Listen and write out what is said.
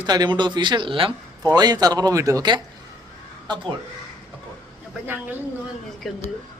തടിമുണ്ട് official എല്ലാം follow ചെയ്യാൻ തറപ്പുറം വിട്ടു. ഓക്കെ, അപ്പോൾ അപ്പൊ ഞങ്ങൾ ഇന്ന് വന്നിരിക്കുന്നത്.